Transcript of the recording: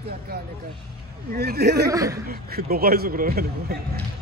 약간. 그 너가 해서 그러면 이거.